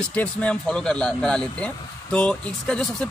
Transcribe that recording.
Steps में हम follow करा लेते हैं। तो इसका जो सबसे